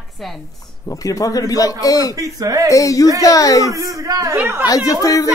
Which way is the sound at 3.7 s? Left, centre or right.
Right.